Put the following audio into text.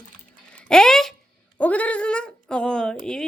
O kadar hızlı lan. Aa, iyi.